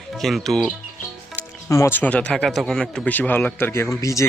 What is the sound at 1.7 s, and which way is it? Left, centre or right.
Speech, left.